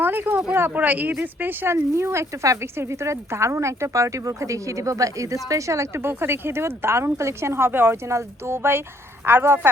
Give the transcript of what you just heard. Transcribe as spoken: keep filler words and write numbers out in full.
আলাইকুম আপুরা। আপুরা, ঈদ স্পেশাল নিউ একটা ফ্যাব্রিক্সের ভিতরে দারুণ একটা পার্টি বোরখা দেখিয়ে দিব বা ঈদ স্পেশাল একটা বোরখা দেখিয়ে দিব। দারুণ কালেকশন হবে, অরিজিনাল দুবাই আরবা।